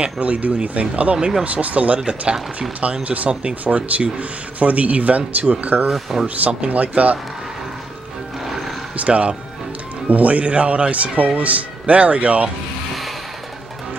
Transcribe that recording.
Really do anything. Although maybe I'm supposed to let it attack a few times or something for the event to occur or something like that. Just gotta wait it out, I suppose. There we go.